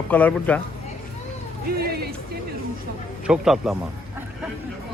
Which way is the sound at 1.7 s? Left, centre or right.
Right.